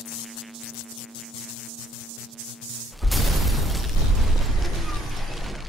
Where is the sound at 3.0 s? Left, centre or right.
Centre.